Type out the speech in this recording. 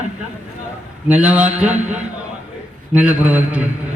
നല്ല വാക്ക്, നല്ല പ്രവൃത്തി.